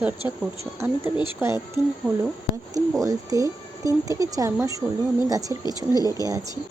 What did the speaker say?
চর্চা করছো। আমি তো বেশ কয়েকদিন হলো, কয়েকদিন বলতে 3 থেকে 4 মাস হলো আমি গাছের পেছনে লেগে আছি।